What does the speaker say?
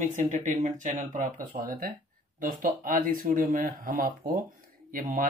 Mix entertainment channel पर आपका स्वागत है। दोस्तों, आज इस वीडियो में हम आपको ये।